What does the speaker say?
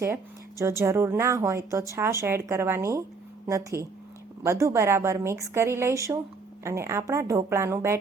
છે. જો જરૂર ના હોય તો છાશ એડ કરવાની નથી. બધું બરાબર મિક્સ કરી લઈશું અને આપણા ઢોકળાનું બેટર.